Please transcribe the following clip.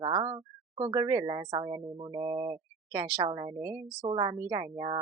ကွန်ကရစ်လမ်းဆောင်ရွက်နေမှုနဲ့ ကန်လျှောက်လမ်းတွင် ဆိုလာမီးတိုင်များ။